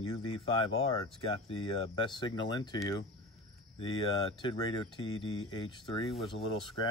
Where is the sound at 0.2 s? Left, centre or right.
Left.